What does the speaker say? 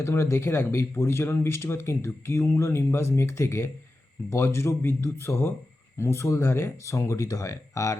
তোমরা দেখে রাখবে, এই পরিচলন বৃষ্টিপাত কিন্তু কিউমুলোনিম্বাস মেঘ থেকে বজ্র বিদ্যুৎ সহ মুষলধারে সংঘটিত হয়। আর